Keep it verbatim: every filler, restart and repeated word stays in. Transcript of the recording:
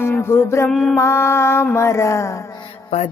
Shambhu బ్రహ్మామర.